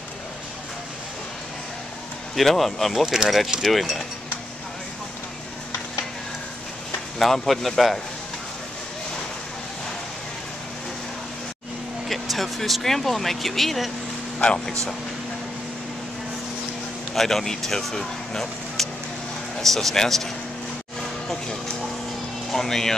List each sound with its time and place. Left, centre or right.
2.3 s speech: centre
7.2 s speech: centre
12.1 s speech: centre
14.4 s speech: left
17.1 s speech: centre
22.5 s speech: centre